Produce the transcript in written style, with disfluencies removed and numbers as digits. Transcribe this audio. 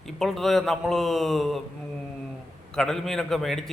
ഇപ്പോഴത്തെ നമ്മൾ കടൽ മീനൊക്കെ മേടിച്ച്.